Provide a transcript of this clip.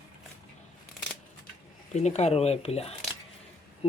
പിന്നെ കറിവേപ്പില.